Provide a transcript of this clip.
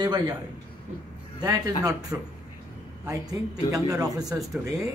They were young. That is not true. I think the younger officers today